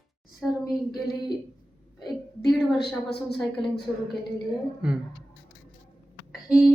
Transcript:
Sir, मी गेली एक 1.5 वर्षापासून सायकलिंग सुरू केलेली आहे. ही.